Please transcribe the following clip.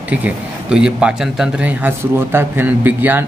ठीक है, तो ये पाचन तंत्र है, यहाँ शुरू होता है। फिर विज्ञान।